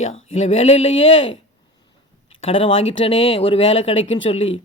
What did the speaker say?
இல்லை வேலை இல்லையே, கடனை வாங்கிட்டேனே, ஒரு வேலை கிடைக்குன்னு சொல்லி.